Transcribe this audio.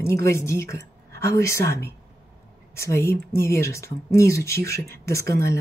Не гвоздика, а вы сами своим невежеством, не изучивши досконально.